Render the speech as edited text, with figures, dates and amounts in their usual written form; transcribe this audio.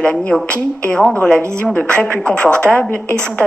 La myopie et rendre la vision de près plus confortable et sont